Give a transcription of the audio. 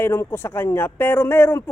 Inom ko sa kanya. Pero meron po.